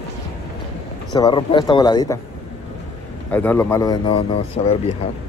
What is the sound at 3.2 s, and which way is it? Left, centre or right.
Speech, centre.